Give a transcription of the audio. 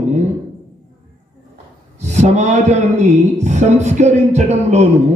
సమాజాన్ని సంస్కరించడంలోను.